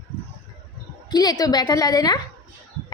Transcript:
কি রে, তোর ব্যথা লাগে না?